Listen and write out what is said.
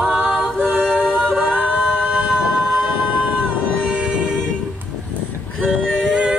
Of the valley, clear.